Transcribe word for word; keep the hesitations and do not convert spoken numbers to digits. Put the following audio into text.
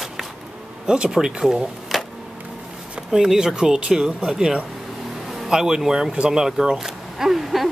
Those are pretty cool. I mean, these are cool too, but you know, I wouldn't wear them because I'm not a girl.